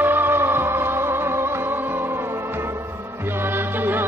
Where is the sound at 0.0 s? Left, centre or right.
Right.